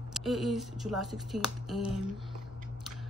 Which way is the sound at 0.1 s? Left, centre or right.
Centre.